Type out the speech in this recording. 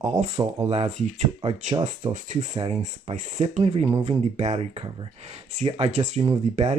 Also allows you to adjust those two settings by simply removing the battery cover. See, I just removed the battery.